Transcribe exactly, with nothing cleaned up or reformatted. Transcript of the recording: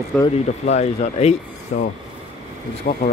thirty, the flight is at eight, so we just walk around.